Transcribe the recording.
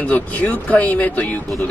9回目ということで。